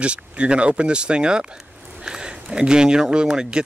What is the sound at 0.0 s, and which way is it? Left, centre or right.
Speech, right.